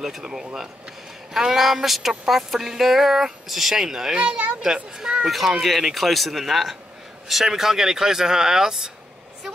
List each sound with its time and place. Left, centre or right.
0.0 s speech: centre
4.2 s a child's voice: right
5.2 s speech: centre